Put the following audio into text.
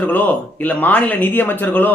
இல்ல மாநில நிதி அமைச்சர்களோ.